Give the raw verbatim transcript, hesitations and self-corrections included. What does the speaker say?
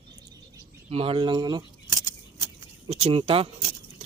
Mahal ng ano, eighty.